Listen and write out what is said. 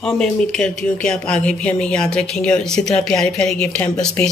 और मैं उम्मीद करती हूँ कि आप आगे भी हमें याद रखेंगे और इसी तरह प्यारे प्यारे गिफ्ट हैम्पर्स भेज।